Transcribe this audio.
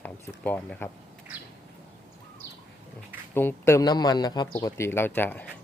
30 ปอนด์นะครับ ตรงเติมน้ำมันนะครับ ปกติเราจะ